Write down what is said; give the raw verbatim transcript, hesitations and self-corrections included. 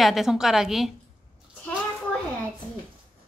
해야 돼, 손가락이? 최고 해야지.